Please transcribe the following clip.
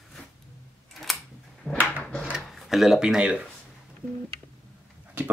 El de la Pineider. Aquí.